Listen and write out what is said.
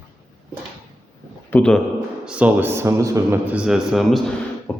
Bu da zal hissəmiz, hörmətli izləyicilərimiz.